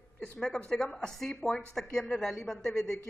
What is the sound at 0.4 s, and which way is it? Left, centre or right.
A woman's voice, centre.